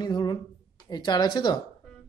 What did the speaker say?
ধরুন এই 4 আছে তো।